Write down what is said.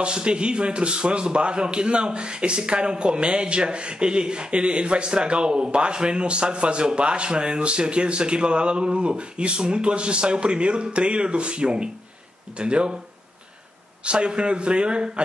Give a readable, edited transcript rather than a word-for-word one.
Terrível entre os fãs do Batman, que não, esse cara é um comédia, ele vai estragar o Batman, ele não sabe fazer o Batman, ele não sei o que, não sei o que, blá blá blá blá blá. Isso muito antes de sair o primeiro trailer do filme, entendeu? Saiu o primeiro trailer, a